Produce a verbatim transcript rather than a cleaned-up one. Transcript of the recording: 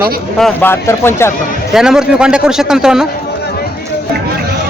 हा. बहात्तर पंच्याहत्तर. या नंबरवर तुम्ही कॉन्टॅक्ट करू शकता मित्रांनो.